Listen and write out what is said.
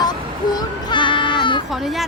ขอบคุณค่ะ ค่ะหนูขออนุญาต